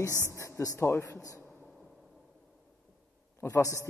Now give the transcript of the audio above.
List des Teufels? Und was ist